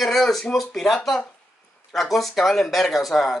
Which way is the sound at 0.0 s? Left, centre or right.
Centre.